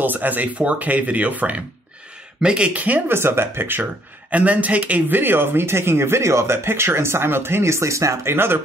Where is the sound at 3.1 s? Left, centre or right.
Right.